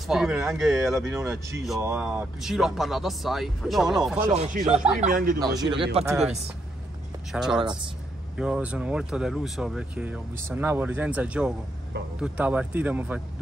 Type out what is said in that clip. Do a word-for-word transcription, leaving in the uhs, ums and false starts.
Esprimere anche l'opinione a Ciro. A Ciro ha parlato assai. Facciamo, no, no, fallo Ciro, esprimi anche tu. No, Ciro, che partita hai visto? Ciao, Ciao ragazzi. Io sono molto deluso perché ho visto Napoli senza gioco. Tutta la partita mi fa.